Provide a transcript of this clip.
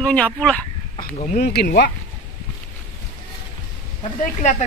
Lu nyapu lah. Ah, nggak mungkin, Wak. Tapi tadi kelihatan.